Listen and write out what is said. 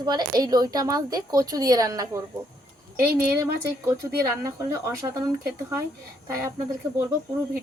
বলে এই লইটা মাছ দিয়ে কচু দিয়ে রান্না করব। এই নেড়ে মাছ এই কচু দিয়ে রান্না করলে অসাধারণ খেতে হয়, তাই আপনাদেরকে বলবো পুরো।